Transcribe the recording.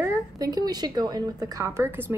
Thinking we should go in with the copper because